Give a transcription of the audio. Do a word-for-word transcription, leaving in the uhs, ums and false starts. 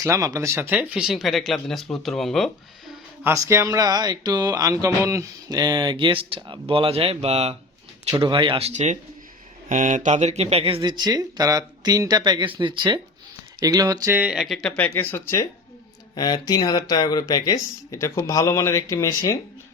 ইসলাম আপনাদের সাথে fishing fighter club Dinajpur Uttarbanga. আজকে আমরা একটু আনকমন গেস্ট বলা যায় বা ছোট ভাই আসছে, আহ, তাদেরকে প্যাকেজ দিচ্ছি। তারা তিনটা প্যাকেজ নিচ্ছে। এগুলো হচ্ছে এক একটা প্যাকেজ হচ্ছে তিন হাজার টাকা করে প্যাকেজ। এটা খুব ভালো মানের একটি মেশিন।